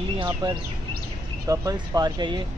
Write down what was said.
यहाँ पर couples park है ये।